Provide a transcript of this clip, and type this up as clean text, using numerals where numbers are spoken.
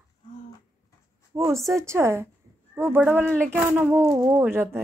वो उससे अच्छा है, वो बड़ा वाला लेके आओ ना, वो हो जाता है।